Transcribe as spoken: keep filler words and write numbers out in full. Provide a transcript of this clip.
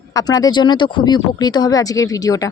আপনাদের জন্য তো খুবই উপকৃত হবে আজকের ভিডিওটা।